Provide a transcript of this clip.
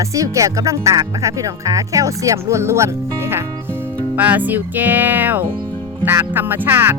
ซิวแก้วกำลังตากนะคะ พี่น้องคะแคลเซียมล้วนๆนี่ค่ะ ปลาซิวแก้ว ตากธรรมชาติ